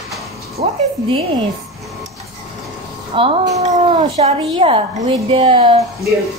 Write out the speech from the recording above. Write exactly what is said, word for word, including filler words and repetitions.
What is this? Oh, Sharia with the Milk.